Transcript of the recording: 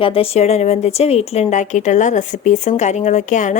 ഏകാദശിയോടനുബന്ധിച്ച് വീട്ടിലുണ്ടാക്കിയിട്ടുള്ള റെസിപ്പീസും കാര്യങ്ങളൊക്കെയാണ്.